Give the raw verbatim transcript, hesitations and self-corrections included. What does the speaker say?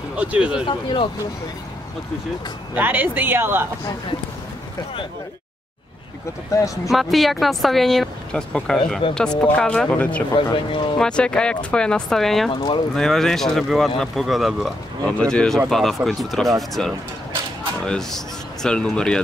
Od ciebie zależy. Ostatni lot. That is the yellow. Mati, jak nastawienie? Czas pokaże. Czas pokaże. Powietrze pokaże. Maciek, a jak twoje nastawienie? Najważniejsze, żeby ładna pogoda była. Mam nadzieję, że pada w końcu trafi w cel. To jest cel numer jeden.